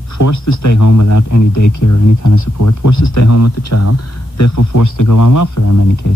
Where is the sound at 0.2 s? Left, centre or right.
Left.